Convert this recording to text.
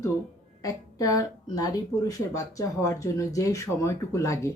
তো একটা নারী পুরুষের বাচ্চা হওয়ার জন্য যে সময়টুকু লাগে।